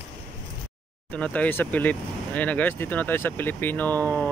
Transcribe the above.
Dito na tayo sa Ayan na guys, dito na tayo sa Filipino.